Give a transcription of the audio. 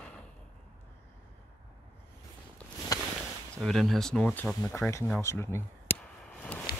Så har vi den her snortop med crackling afslutning.